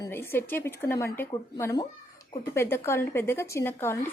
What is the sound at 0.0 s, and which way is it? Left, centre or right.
A woman's voice, centre.